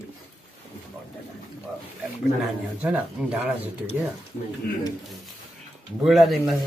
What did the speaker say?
नानी हुन्छ न, डाँडा जस्तो के। बुढाले।